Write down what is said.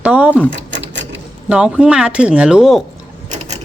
ต้ม น้องเพิ่งมาถึงอะลูก